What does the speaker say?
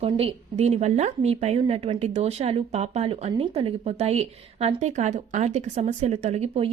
దీనివల్ల మీపై ఉన్నటువంటి దోషాలు, పాపాలు అన్నీ తొలగిపోతాయి. అంతేకాదు, ఆర్థిక సమస్యలు తొలగిపోయి.